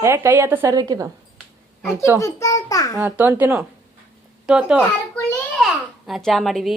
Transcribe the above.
ಏ, ಕೈ ಆತ ಸರಿ ಹಾಕಿದ್ದು. ತೋ, ಹಾಂ, ತೊಂತಿನು, ತೋ ತೋ. ಹಾಂ, ಚಾ ಮಾಡೀವಿ.